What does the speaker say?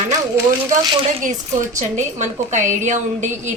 మన ఓన్గా కూడా గీసుకోవచ్చండి. మనకు ఒక ఐడియా ఉండి ఈ